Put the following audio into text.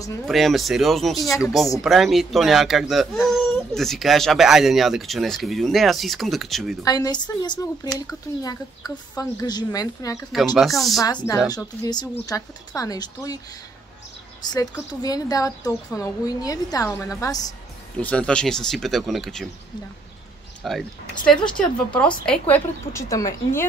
Приемаме сериозно, с любов го правим и то няма как да си кажеш, абе, айде няма да кача днеска видео. Не, аз искам да кача видео. А и наистина ние сме го приели като някакъв ангажимент по някакъв начин към вас, да, защото вие си го очаквате това нещо и след като вие ни давате толкова много и ние ви даваме на вас. Освен това ще ни съсипете, ако не качим. Да. Айде. Следващият въпрос е кое предпочитаме? Ние